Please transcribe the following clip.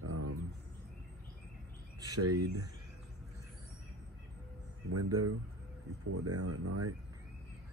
Shade window. You pull it down at night.